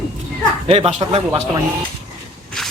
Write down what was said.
এই বাসটা লাগবো, বাসটা ভাঙি।